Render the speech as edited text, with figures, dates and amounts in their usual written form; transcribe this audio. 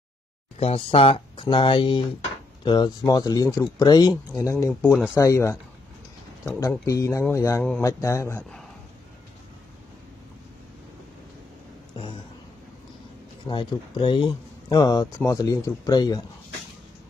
ការសាកខ្នាយស្មសលៀងជ្រូកព្រៃហ្នឹងនាងពួនអាស័យបាទចង់ដឹងពីហ្នឹងយ៉ាងម៉េចដែរបាទខ្នាយជ្រូកព្រៃស្មសលៀងជ្រូកព្រៃបាទ។